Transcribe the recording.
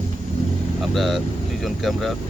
আমরা দুইজনকে আমরা।